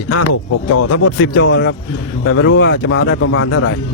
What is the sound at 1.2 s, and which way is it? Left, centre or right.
Speech, left.